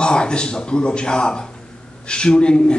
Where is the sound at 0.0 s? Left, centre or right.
Left.